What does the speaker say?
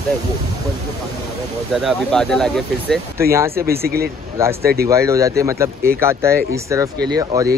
है वो ऊपर से पानी आ रहा है बहुत ज़्यादा, अभी बादल आ गए फिर से। तो यहाँ से बेसिकली रास्ते डिवाइड हो जाते हैं, मतलब एक आता है इस तरफ के लिए और एक।